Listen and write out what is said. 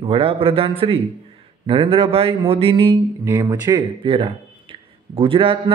વડાપ્રધાન શ્રી નરેન્દ્રભાઈ મોદીની નેમ છે. પેરા. ગુજરાતના.